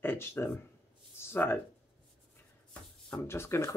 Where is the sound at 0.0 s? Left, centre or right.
Left.